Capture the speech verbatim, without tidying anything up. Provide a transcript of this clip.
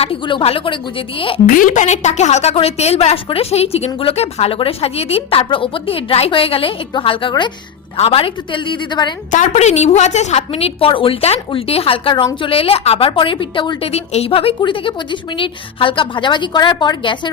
কাঠিগুলো ভালো করে গুজে দিয়ে গ্রিল প্যানের টাকে হালকা করে তেল ব্রাশ করে সেই চিকেনগুলোকে ভালো করে সাজিয়ে দিন। তারপর ওপর দিয়ে ড্রাই হয়ে গেলে একটু হালকা করে আবার একটু তেল দিয়ে দিতে পারেন। তারপরে নিভু আছে সাত মিনিট পর উল্টান, উল্টে হালকা রং চলে এলে আবার পরের পিঠটা উল্টে দিন। এইভাবেই কুড়ি থেকে পঁচিশ মিনিট হালকা ভাজাভাজি করার পর গ্যাসের।